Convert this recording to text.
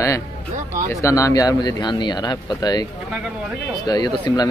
है। इसका नाम यार मुझे ध्यान नहीं आ रहा है, पता है इसका। ये तो शिमला।